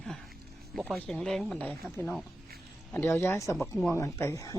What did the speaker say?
ค่ะบ่ค่อยแข็งแรงปานใดค่ะพี่น้อง อันเดียวยายสะบักม่วงอันไปให้